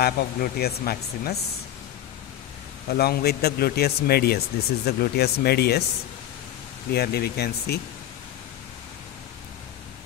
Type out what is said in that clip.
Of gluteus maximus along with the gluteus medius. This is the gluteus medius, clearly we can see.